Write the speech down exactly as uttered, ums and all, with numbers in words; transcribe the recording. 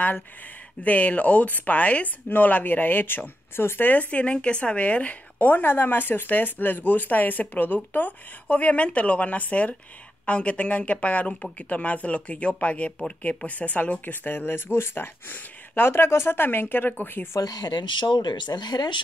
Del Old Spice, no la hubiera hecho. So, ustedes tienen que saber, o nada más si a ustedes les gusta ese producto, obviamente lo van a hacer, aunque tengan que pagar un poquito más de lo que yo pagué, porque pues es algo que a ustedes les gusta. La otra cosa también que recogí fue el Head and Shoulders. El Head and